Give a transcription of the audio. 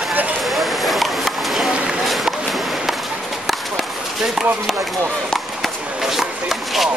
Take whoever you like more.